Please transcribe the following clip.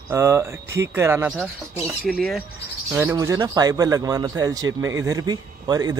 ठीक कराना था, तो उसके लिए मुझे ना फाइबर लगवाना था एल शेप में, इधर भी और इधर।